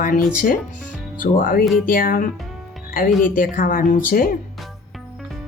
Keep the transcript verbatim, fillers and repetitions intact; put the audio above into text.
છે. જો આવી રીતે આમ આવી રીતે ખાવાનું છે.